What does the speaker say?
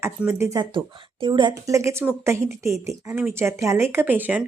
आतमध्ये जातो. तेवढ्यात लगेच मुक्ताही तिथे येते आणि विचारते, आलंय का पेशंट?